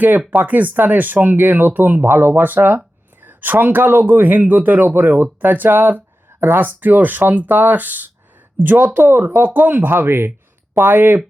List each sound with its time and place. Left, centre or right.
0.3 s a man's voice: right